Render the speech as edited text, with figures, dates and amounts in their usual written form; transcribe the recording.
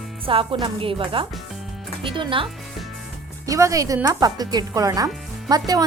ಸಾಕು ನಮಗೆ. ಇವಾಗ ಇದನ್ನು ಪಕ್ಕಕ್ಕೆ ಇಟ್ಕೊಳ್ಳೋಣ. ಮತ್ತೆ.